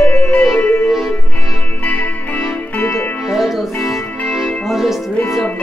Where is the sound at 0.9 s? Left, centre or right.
Centre.